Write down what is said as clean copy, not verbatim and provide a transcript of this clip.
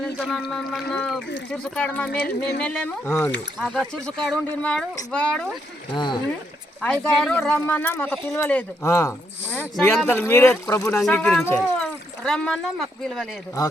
మన చిరుసుకాడ మేము వెళ్ళాము. అవును. ఆ చిరుసుకాడు ఉండిన వాడు అయ్యగారు రమ్మన్నా మాకు పిలవలేదు. మీ అంతలో మీరే ప్రభుని అంగీకరించారు. రమ్మన్నా మాకు పిలవలేదు.